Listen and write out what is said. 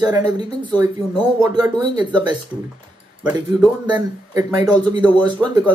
And everything. So if you know what you are doing, it's the best tool. But if you don't, then it might also be the worst one, because